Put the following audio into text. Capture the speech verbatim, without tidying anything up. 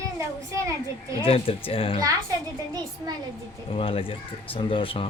இந்த ஹுசேன் அஜித். திருச்சி. ஆ. கிளாஸ் அஜித் வந்து இஸ்மாயில் அஜித். வாலஜர்த்து, சந்தோஷம்.